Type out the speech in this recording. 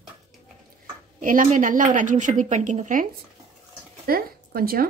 எல்லாமே நல்லா ஒரு 5 நிமிஷம் பீட் பண்ணிக்கோங்க ஃப்ரெண்ட்ஸ். கொஞ்சம்.